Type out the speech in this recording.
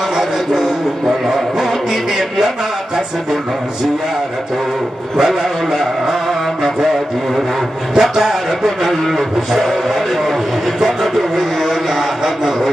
مؤمن لنا قصد زيارته ولولا مقادير تقاربنا الحسين. فندعو.